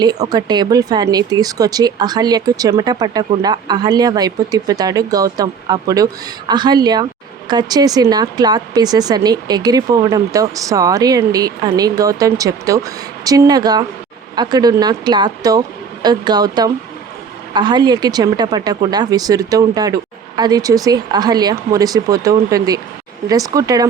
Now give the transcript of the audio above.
ఒక టేబుల్ ఫ్యాన్ని తీసుకొచ్చి అహల్యకు చెమట పట్టకుండా అహల్య వైపు తిప్పుతాడు గౌతమ్. అప్పుడు అహల్య కట్ చేసిన క్లాత్ పీసెస్ అన్ని ఎగిరిపోవడంతో సారీ అండి అని గౌతమ్ చెప్తూ చిన్నగా అక్కడున్న క్లాత్తో గౌతమ్ అహల్యకి చెమట పట్టకుండా విసురుతూ ఉంటాడు. అది చూసి అహల్య మురిసిపోతూ ఉంటుంది. డ్రెస్ కుట్టడం.